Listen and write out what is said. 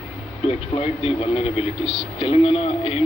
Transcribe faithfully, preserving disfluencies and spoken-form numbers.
To exploit the vulnerabilities. Telangana aims.